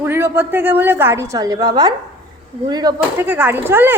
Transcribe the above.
ঘুড়ির ওপর থেকে বলে গাড়ি চলে বাবান, ঘুড়ির ওপর থেকে গাড়ি চলে।